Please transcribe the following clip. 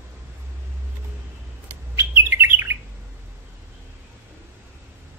(no speech)